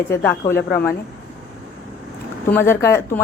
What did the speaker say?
दाखवल्याप्रमाणे. तुम्हाला जर काय तुम्हाला.